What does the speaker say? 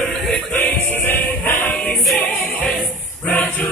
Faces and happy faces.